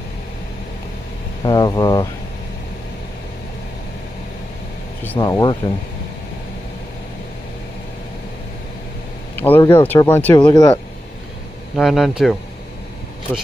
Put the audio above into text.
Have just not working. Oh, there we go. Turbine 2. Look at that. 992. So